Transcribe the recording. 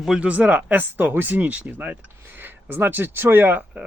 Бульдозера С-100 гусеничні, знаєте. Значить, що я